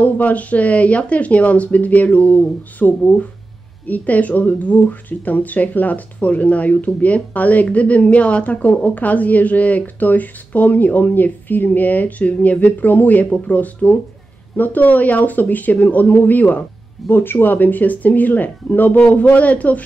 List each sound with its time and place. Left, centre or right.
0.0 s a woman's voice: left
17.1 s a woman's voice: left